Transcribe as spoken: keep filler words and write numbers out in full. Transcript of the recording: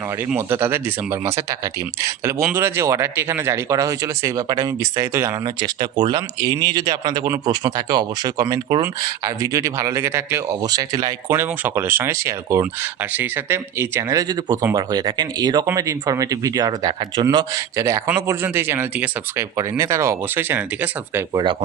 জানুয়ারির মধ্যে তাদের ডিসেম্বর মাসের টাকাটি। তাহলে বন্ধুরা, যে অর্ডারটি এখানে জারি করা হয়েছিল সেই ব্যাপারে আমি বিস্তারিত জানানোর চেষ্টা করলাম। এই নিয়ে যদি আপনাদের কোনো প্রশ্ন থাকে অবশ্যই কমেন্ট করুন, আর ভিডিওটি ভালো লেগে থাকলে অবশ্যই একটি লাইক করুন এবং সকলের সঙ্গে শেয়ার করুন। আর সেই সাথে এই চ্যানেলে যদি প্রথমবার হয়ে থাকেন, এই রকমের ইনফরমেটিভ ভিডিও আরও দেখার জন্য যারা এখনও পর্যন্ত এই চ্যানেলটিকে সাবস্ক্রাইব করেননি তারা অবশ্যই চ্যানেলটিকে সাবস্ক্রাইব করে রাখুন।